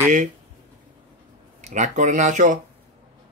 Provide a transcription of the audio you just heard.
রাগ করে না, আসো।